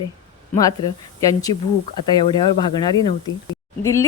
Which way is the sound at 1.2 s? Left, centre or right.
Centre.